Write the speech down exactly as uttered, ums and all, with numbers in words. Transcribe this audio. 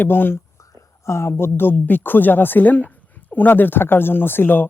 এবং বৌদ্ধ ভিক্ষু যারা ছিলেন ওনাদের থাকার জন্য ছিল।